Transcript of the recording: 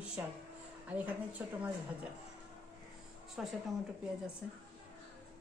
শাক, আর এখানে ছোট মাছ ভাজা, শসা, টমেটো, পেঁয়াজ আছে।